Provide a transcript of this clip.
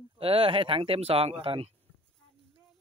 เออ ให้ถังเต็มสองก่อน